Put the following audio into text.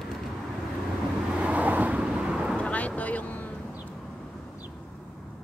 Tsaka ito yung